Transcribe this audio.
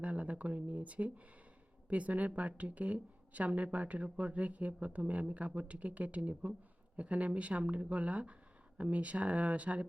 আলাদা করে নিয়েছি। পেছনের পার্টটিকে সামনের পার্টের উপর রেখে প্রথমে আমি কাপড়টিকে কেটে নেব। এখানে আমি সামনের গলা আমি সাড়ে